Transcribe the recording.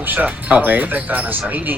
Siya para protektahan ang sarili.